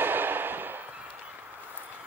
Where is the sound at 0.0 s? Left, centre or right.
Right.